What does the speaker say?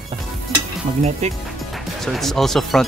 Magnetic. So it's also front.